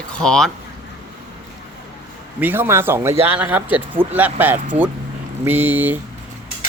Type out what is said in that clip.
คอร์ส มีเข้ามา 2 ระยะนะครับ 7 ฟุตและ 8 ฟุต มี